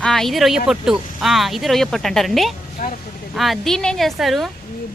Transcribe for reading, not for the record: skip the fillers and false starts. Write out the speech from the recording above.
ఇది రొయ్య పొట్టు. ఇది రొయ్య పొట్టు అంటారండి. దీన్ని ఏం చేస్తారు?